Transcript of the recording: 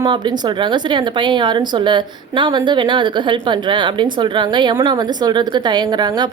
அப்படின்னு சொல்கிறாங்க. சரி, அந்த பையன் யாருன்னு சொல்லு, நான் வந்து வேணா அதுக்கு ஹெல்ப் பண்ணுறேன் அப்படின்னு சொல்கிறாங்க. யமுனா வந்து சொல்கிறதுக்கு தயங்குறாங்க.